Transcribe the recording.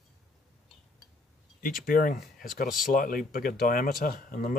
Each bearing has got a slightly bigger diameter in the